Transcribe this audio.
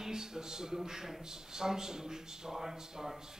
These solutions, some solutions to Einstein's